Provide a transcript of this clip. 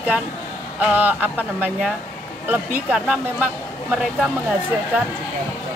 Kan apa namanya, lebih karena memang mereka menghasilkan.